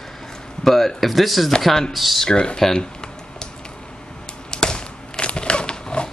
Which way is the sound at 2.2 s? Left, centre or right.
Left.